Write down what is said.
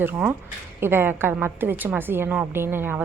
இதை மத்து வச்சு மசியணும் அப்படின்னு.